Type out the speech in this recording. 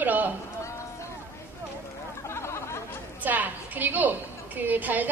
자, 그리고 그 달달.